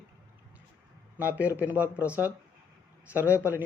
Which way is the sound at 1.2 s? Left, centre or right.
Right.